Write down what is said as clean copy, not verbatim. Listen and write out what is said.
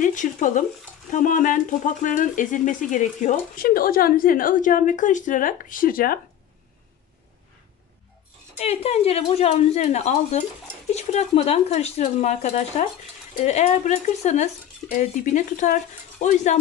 Çırpalım. Tamamen topaklarının ezilmesi gerekiyor. Şimdi ocağın üzerine alacağım ve karıştırarak pişireceğim. Evet, tenceremi ocağın üzerine aldım. Hiç bırakmadan karıştıralım arkadaşlar. Eğer bırakırsanız dibine tutar. O yüzden